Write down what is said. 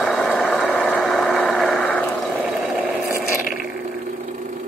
(no speech)